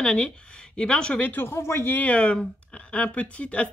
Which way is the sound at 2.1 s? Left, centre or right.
Left.